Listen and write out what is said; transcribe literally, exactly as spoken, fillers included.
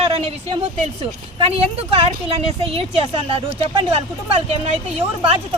అనే విషయము తెలుసు. కానీ ఎందుకు ఆర్పీలు అనేసి ఈడ్ చేస్తున్నారు చెప్పండి? వాళ్ళ కుటుంబాలకి ఏమైనా అయితే ఎవరు బాధ్యత?